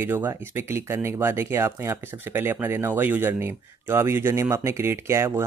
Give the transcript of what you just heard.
होगा। इस पर क्लिक करने के बाद देखिए आपको यहाँ पे सबसे पहले अपना देना होगा यूज़र नेम। जो आप यूज़र नेम आपने क्रिएट किया है वो।